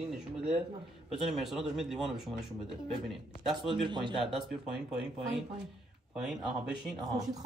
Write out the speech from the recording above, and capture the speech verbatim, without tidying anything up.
نشون بده. بزنیم مرسانا داره میاد لیوانو به شما نشون بده. ببینین. دست باز بیار پایین تر، دست بیار پایین، پایین، پایین، پایین. آها بشین. آها.